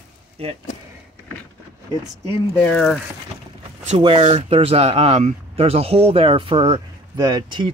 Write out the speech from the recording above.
It's in there to where there's a hole there for the T.